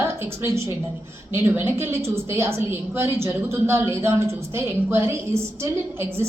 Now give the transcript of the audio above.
Explain చేయండి అని. నేను వెనకెళ్ళి చూస్తే అసలు ఎంక్వైరీ జరుగుతుందా లేదా అని చూస్తే enquiry is still in.